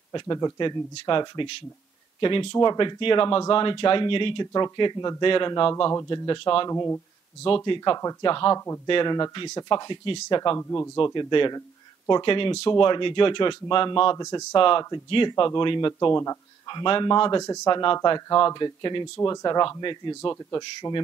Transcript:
Është me të vërtetë diçka e frikshme. Kemi mësuar prej këtij Ramazani që ai njeri që troket në derën e Allahut xhelleshanuhu, Zoti ka për t'ia hapur derën atij se faktikisht s'ia ka mbyllë Zoti derën. Por kemi mësuar një gjë që është më e madhe se sa të gjitha adhurimet tona, më e madhe se sa nata e Kadrit. Kemi mësuar se rahmeti i Zotit është shumë i.